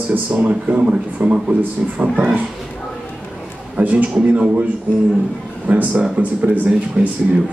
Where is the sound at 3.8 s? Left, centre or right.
Right.